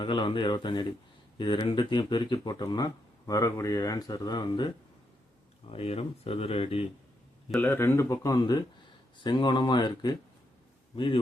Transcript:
அகலம் வந்து 25 அடி. இது ரெண்டுத்தையும் பெருக்கி போட்டோம்னா வரக்கூடிய ஆன்சர் தான் வந்து 1000 சதுர அடி. இதில் ரெண்டு பக்கம் வந்து செங்கோணமாக இருக்குது, மீதி.